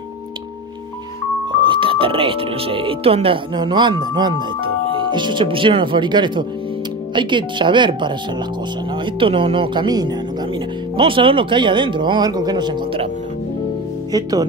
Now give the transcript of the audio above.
O extraterrestre, no sé. Esto anda, no anda esto. Ellos se pusieron a fabricar esto. Hay que saber para hacer las cosas, ¿no? Esto no camina, no camina. Vamos a ver lo que hay adentro, vamos a ver con qué nos encontramos, ¿no? Esto.